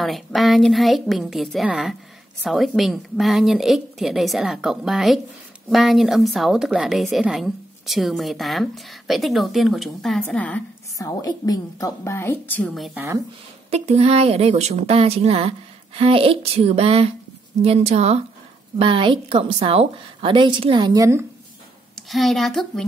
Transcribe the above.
Này, 3 nhân 2x bình thì sẽ là 6x bình, 3 nhân x thì ở đây sẽ là cộng 3x, 3 nhân âm 6 tức là đây sẽ là trừ 18. Vậy tích đầu tiên của chúng ta sẽ là 6x bình cộng 3x trừ 18. Tích thứ hai ở đây của chúng ta chính là 2x trừ 3 nhân cho 3x cộng 6. Ở đây chính là nhân hai đa thức với.